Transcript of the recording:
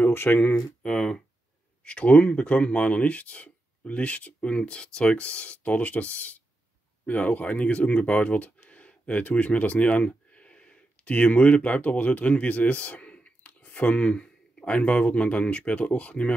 Auch schenken. Strom bekommt meiner nicht. Licht und Zeugs, dadurch, dass ja auch einiges umgebaut wird, tue ich mir das nie an. Die Mulde bleibt aber so drin, wie sie ist. Vom Einbau wird man dann später auch nicht mehr.